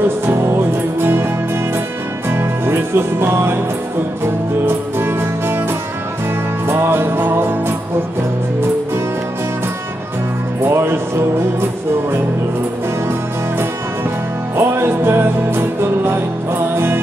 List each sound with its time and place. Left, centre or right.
0.3 s music: right
4.6 s music: right
6.7 s music: right
10.6 s music: right
14.6 s music: right